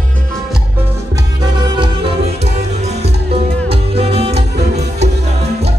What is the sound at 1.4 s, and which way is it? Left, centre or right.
Music, centre.